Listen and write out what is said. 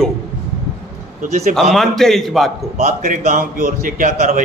तो जैसे हम मानते हैं इस बात को। बात करें गांव की ओर से क्या कार्रवाई?